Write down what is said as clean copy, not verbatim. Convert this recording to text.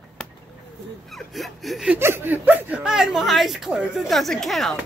I had my eyes closed. It doesn't count.